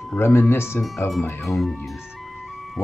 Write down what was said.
reminiscent of my own youth.